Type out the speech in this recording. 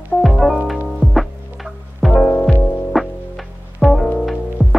(no speech)